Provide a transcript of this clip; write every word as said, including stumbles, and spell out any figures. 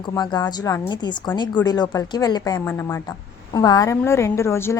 కుంకుమ, గాజులు అన్నీ తీసుకొని గుడి లోపలికి వెళ్ళిపోయామన్నమాట. వారంలో రెండు రోజులు.